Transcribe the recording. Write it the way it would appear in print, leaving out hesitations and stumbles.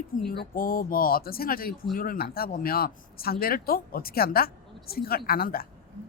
풍요롭고 뭐 어떤 생활적인 풍요로움이 많다 보면 상대를 또 어떻게 한다? 생각을 안 한다.